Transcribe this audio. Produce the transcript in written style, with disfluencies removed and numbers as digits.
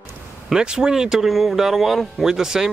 Next we need to remove that one with the same